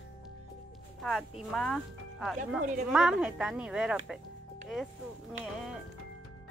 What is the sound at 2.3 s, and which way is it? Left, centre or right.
Speech, right.